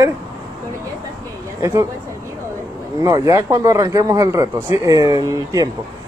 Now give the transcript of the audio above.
Pero ya estás que ya se puede servir o después. No, ya cuando arranquemos el reto, sí, el tiempo.